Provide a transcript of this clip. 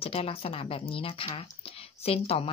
จะได้ลักษณะแบบนี้นะคะ เส้นต่อมา